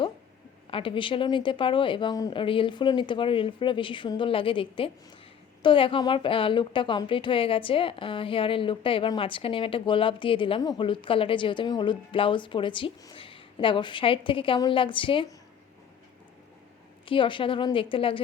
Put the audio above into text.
আর্টিফিশিয়ালও নিতে পারো এবং রিয়েল ফুলও নিতে পারো। রিয়েল ফুলও বেশি সুন্দর লাগে দেখতে। তো দেখো আমার লুকটা কমপ্লিট হয়ে গেছে, হেয়ারের লুকটা। এবার মাঝখানে আমি একটা গোলাপ দিয়ে দিলাম হলুদ কালারে, যেহেতু আমি হলুদ ব্লাউজ পরেছি। দেখো সাইড থেকে কেমন লাগছে, কি অসাধারণ দেখতে লাগছে।